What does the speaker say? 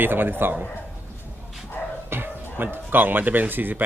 ปี 2012 มันกล่องมันจะเป็น